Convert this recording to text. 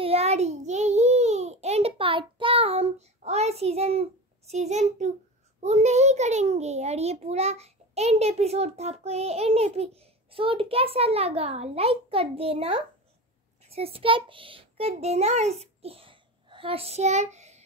यार यही and part था, हम और सीजन 2 नहीं करेंगे। और ये पूरा एंड एपिसोड था। आपको ये एंड एपिसोड कैसा लगा लाइक कर देना, सब्सक्राइब कर देना और शेयर।